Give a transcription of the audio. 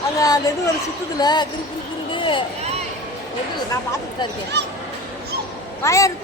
அந்த இது ஒரு சுத்துதுல கிரு கிரு கிருன்னு. எது நான் பார்த்துட்டு தான் இருக்கேன். வயர்.